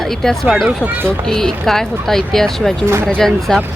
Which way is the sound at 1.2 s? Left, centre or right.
Centre.